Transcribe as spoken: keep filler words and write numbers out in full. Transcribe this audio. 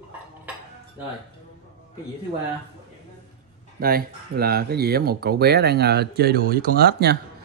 Rồi cái dĩa thứ ba đây là cái dĩa một cậu bé đang uh, chơi đùa với con ếch nha.